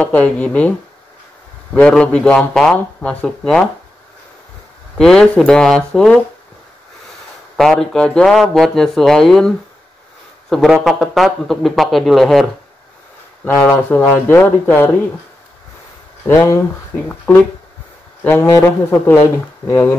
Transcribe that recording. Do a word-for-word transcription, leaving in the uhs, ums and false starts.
Kayak gini biar lebih gampang masuknya. Oke, sudah masuk. Tarik aja buat nyesuaiin seberapa ketat untuk dipakai di leher. Nah, langsung aja dicari yang si klip yang merahnya satu lagi. Ini yang ini.